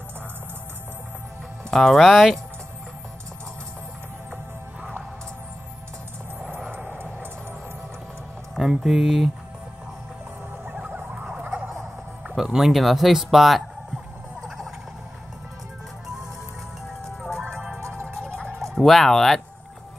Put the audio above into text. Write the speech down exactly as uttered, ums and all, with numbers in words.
Alright. M P. Put Link in the safe spot. Wow, that...